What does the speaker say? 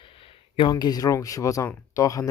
요한계시록 15장. 또 하늘.